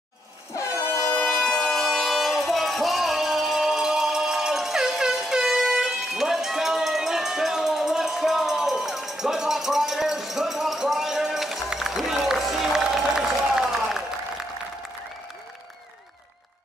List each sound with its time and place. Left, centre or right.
0.7 s air horn: left
1.3 s music: centre